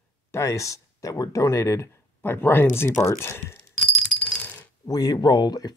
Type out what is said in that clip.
dice that were donated by Brian Ziebart. We rolled a